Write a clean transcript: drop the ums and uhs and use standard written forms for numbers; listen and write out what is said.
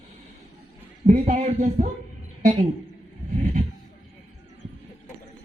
Breath out చేస్తూ. 10.